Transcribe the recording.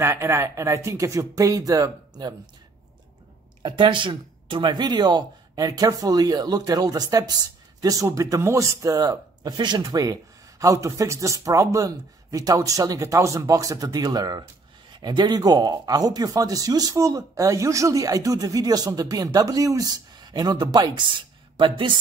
And I think if you paid attention to my video and carefully looked at all the steps, this will be the most efficient way how to fix this problem without shelling $1,000 at the dealer. And there you go. I hope you found this useful. Usually I do the videos on the BMWs and on the bikes, but this